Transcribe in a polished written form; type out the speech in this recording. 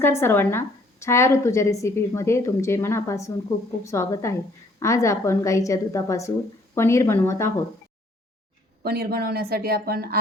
नमस्कार सर्वांना, छाया ऋतुजा रेसिपीमध्ये तुमचे मनापासून खूप खूप स्वागत आहे. आज आपण गाईच्या दुधापासून पनीर बनवत आहोत. पनीर बनवण्यासाठी आपण